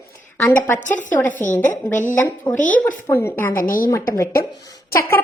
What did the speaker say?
அந்த பச்சரிசியோட சேர்ந்து வெல்லம், ஒரே ஒரு ஸ்பூன் அந்த நெய் மட்டும் விட்டு சர்க்கரை.